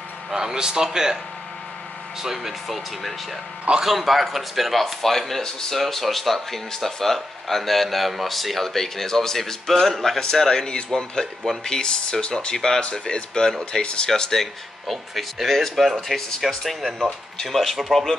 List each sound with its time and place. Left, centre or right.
0.3 s a man's voice: right
2.2 s speech: centre
5.4 s speech: centre
5.8 s speech: centre; by 12.5 s left
12.5 s speech: centre
12.9 s speech: left
14.4 s speech: centre